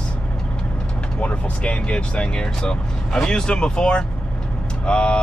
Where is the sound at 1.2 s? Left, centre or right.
Left.